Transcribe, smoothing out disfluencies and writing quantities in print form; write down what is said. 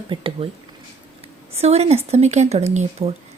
പെട്ടുപോയി. സൂര്യൻ അസ്തമിക്കാൻ തുടങ്ങിയപ്പോൾ